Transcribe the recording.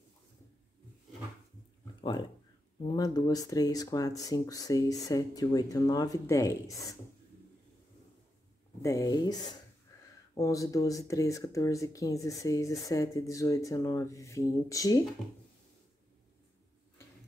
Olha, 1, 2, 3, 4, 5, 6, 7, 8, 9, 10. 10, 11, 12, 13, 14, 15, 16, 17, 18, 19, 20.